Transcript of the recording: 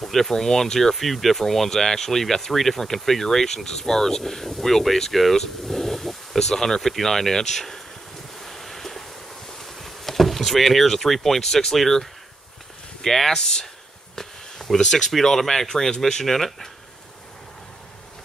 Different ones here, a few different ones actually. You've got three different configurations as far as wheelbase goes. This is 159 inch. This van here is a 3.6 liter gas with a 6-speed automatic transmission in it.